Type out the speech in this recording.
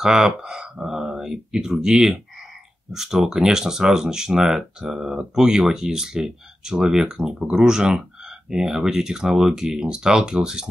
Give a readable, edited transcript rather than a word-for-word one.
и другие, что, конечно, сразу начинает отпугивать, если человек не погружен в эти технологии, не сталкивался с